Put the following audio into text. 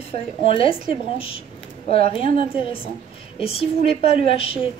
Feuilles. On laisse les branches. Voilà, rien d'intéressant. Et si vous voulez pas le hacher